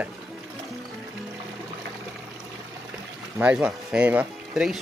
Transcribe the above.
Mais uma fêmea, 3